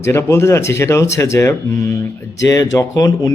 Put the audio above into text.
যেটা বলতে চাচ্ছি সেটা হচ্ছে যে যখন